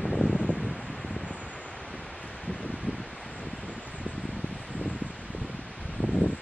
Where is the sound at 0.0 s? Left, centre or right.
Centre.